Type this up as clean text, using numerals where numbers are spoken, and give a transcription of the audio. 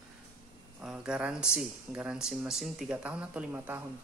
Garansi mesin 3 tahun atau 5 tahun.